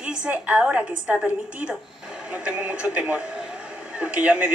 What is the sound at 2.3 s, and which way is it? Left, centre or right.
Speech, centre.